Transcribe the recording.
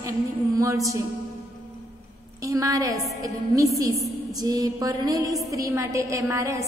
એમની ઉંમર છે. એમઆરએસ એટલે મિસિસ, જે પરણેલી સ્ત્રી માટે એમઆરએસ.